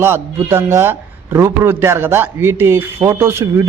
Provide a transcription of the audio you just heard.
అద్భుతంగా రూపుదిద్దారు కదా. వీటి ఫొటోస్ వీడియో.